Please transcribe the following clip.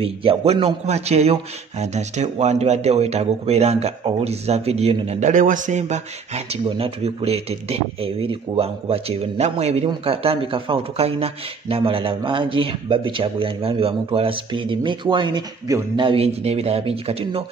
Bijja gwe nno nkuba kyeyo, ate wandibadde weetaaga okubeera nga owuliza vidiyo eno naddala ewasemba, anti gonna tubikuleetedde ebiri ku bankuba kyeyo nammwe ebiri mu katambi kafaawo tukayina n'amalala mangi. Barbie Kyagulanyi bambi bamutwala speed, Mikie Wine, byonna bingi n'ebirala bingi. Kati nno.